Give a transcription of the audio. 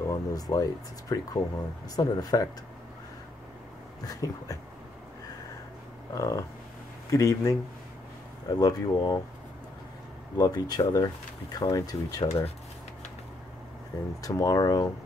On those lights. It's pretty cool, huh? It's not an effect. Anyway. Good evening. I love you all. Love each other. Be kind to each other. And tomorrow